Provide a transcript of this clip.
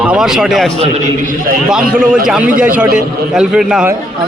আবার শটে আসছে বামখোলো, বলছে আমি যাই শটে, অ্যালফ্রেড না হয়।